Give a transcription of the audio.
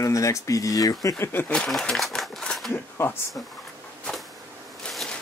In the next BDU. Awesome.